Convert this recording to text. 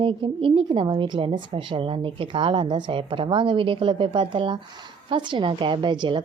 இன்றைக்கி நம்ம வீட்டில் என்ன ஸ்பெஷல்னா, இன்றைக்கி காளான் தான் செய்ய போகிறேன். வாங்க வீடியோக்குள்ளே போய் பார்த்தலாம். ஃபஸ்ட்டு நான் கேபேஜ் எல்லாம்